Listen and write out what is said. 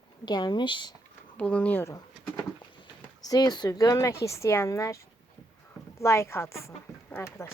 Gelmiş bulunuyorum. Zeus'u görmek isteyenler like atsın arkadaşlar.